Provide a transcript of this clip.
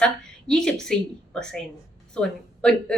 สัก 24%ส่วนอื